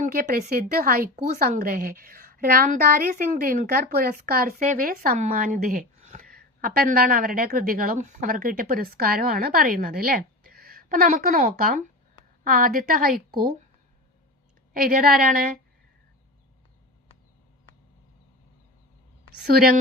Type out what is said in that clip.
उनके प्रसिद्ध हाइकू संग्रह है। रामधारी सिंह दिनकर पुरस्कार से वे सम्मानित है. അപ്പം എന്താണ് അവരുടെ കൃതികളും അവർക്ക് കിട്ടിയ പുരസ്കാരവുമാണ് പറയുന്നത് അല്ലേ? അപ്പം നമുക്ക് നോക്കാം. ആദ്യത്തെ ഹൈക്കു എഴുതിയത് ആരാണ്?